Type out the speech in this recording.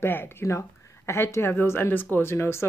bad, you know. I had to have those underscores, you know. So.